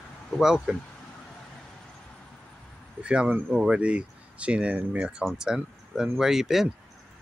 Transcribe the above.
But welcome. If you haven't already seen any of my content, then where you been?